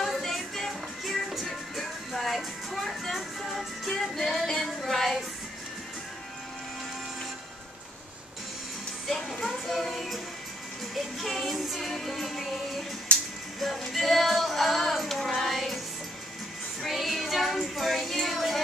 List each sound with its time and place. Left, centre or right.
0.0 s music: centre
4.6 s a sound: centre
9.0 s music: centre
11.2 s music: centre
13.1 s music: left
13.6 s music: centre
16.8 s child singing: centre